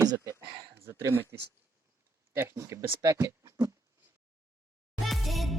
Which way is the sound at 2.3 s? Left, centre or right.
Right.